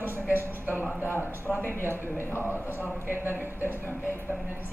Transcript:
Keskustellaan tämä strategiatyö ja tasa-arvokentän yhteistyön kehittäminen.